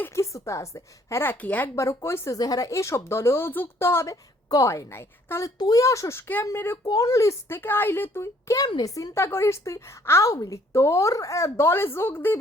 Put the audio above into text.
কিছুটা আছে। হেরা কি একবারও কইছে যে হেরা এসব দলেও যুক্ত হবে? কয় নাই। তাহলে তুই আসস কেমনে রে? কোন লিস্ট থেকে আইলে তুই? কেমনে চিন্তা করিস তুই আওয়ামী লীগ তোর দলে যোগ দিবি?